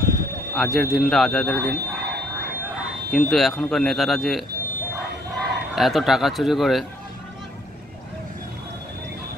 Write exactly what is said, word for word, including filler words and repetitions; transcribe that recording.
আজের দিনটা আজাদের দিন, কিন্তু এখনকার নেতারা যে এত টাকা চুরি করে।